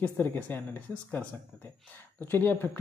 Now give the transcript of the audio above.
किस तरीके से एनालिसिस कर सकते थे। तो चलिए अब 50।